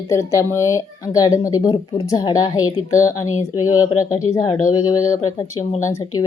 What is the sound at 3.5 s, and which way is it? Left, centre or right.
Speech, left.